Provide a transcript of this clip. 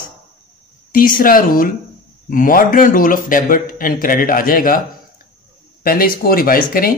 तीसरा rule modern rule of debit and credit आ जाएगा। पहले इसको रिवाइज करें।